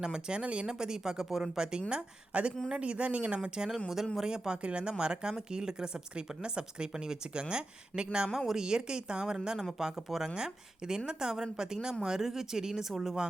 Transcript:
நம்ம சேனல் என்ன பதிவு பார்க்க போகிறோம்னு பார்த்தீங்கன்னா, அதுக்கு முன்னாடி இதான் நீங்கள் நம்ம சேனல் முதல் முறையாக பார்க்குறீங்களா இருந்தால் மறக்காமல் கீழே இருக்கிற சப்ஸ்கிரைப் பட்டனை சப்ஸ்கிரைப் பண்ணி வச்சுக்கோங்க. இன்றைக்கி நாம் ஒரு இயற்கை தாவரம் தான் நம்ம பார்க்க போகிறோங்க. இது என்ன தாவரம்னு பார்த்தீங்கன்னா மருகு செடின்னு சொல்லுவாங்க.